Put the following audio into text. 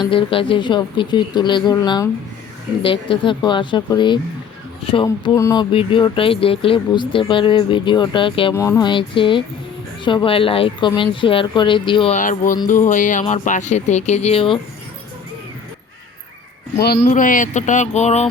আপনাদের কাছে সব কিছুই তুলে ধরলাম, দেখতে থাকো। আশা করি সম্পূর্ণ ভিডিওটাই দেখলে বুঝতে পারবে ভিডিওটা কেমন হয়েছে। সবাই like, comment, share করে দিও আর বন্ধু হয়ে আমার পাশে থেকে যেও। বন্ধুরা, এতটা গরম।